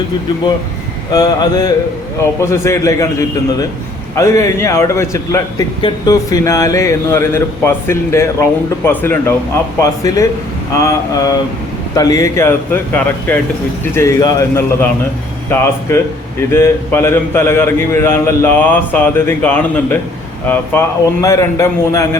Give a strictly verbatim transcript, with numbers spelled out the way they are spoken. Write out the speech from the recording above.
ചുറ്റുമ്പോൾ ആ, അത് ഓപ്പോസിറ്റ് സൈഡിലേക്കാണ് ചുറ്റുന്നത്. അത് കഴിഞ്ഞ് അവിടെ വെച്ചിട്ടുള്ള ticket to finale എന്ന് പറയുന്നൊരു പസിലിന്റെ റൗണ്ട് പസിലുണ്ടാവും. ആ പസില് ആ ആ, തളികയ്ക്കകത്ത് കറക്റ്റായിട്ട് ഫിറ്റ് ചെയ്യുക എന്നുള്ളതാണ് ടാസ്ക്. ഇത് പലരും തലകറങ്ങി വീഴാനുള്ള എല്ലാ സാധ്യതയും കാണുന്നുണ്ട്. ആ, ഫ- ഒന്ന്, രണ്ട്, മൂന്ന് അങ്ങനെ.